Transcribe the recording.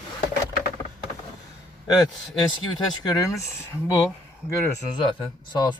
Evet, eski vites körüğümüz bu. Görüyorsunuz zaten sağa.